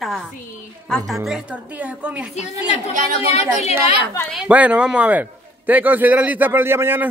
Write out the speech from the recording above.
Sí. Hasta 3 tortillas se come hasta Sí, uno anda comiendo de algo y le da para adentro. Bueno, vamos a ver. ¿Te consideras lista para el día de mañana?